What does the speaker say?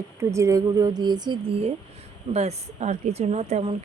একটু জিরে গুঁড়িও দিয়েছি, দিয়ে ব্যাস, আর কিছু না তেমন।